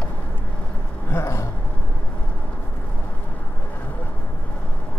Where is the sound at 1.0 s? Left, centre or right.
Left.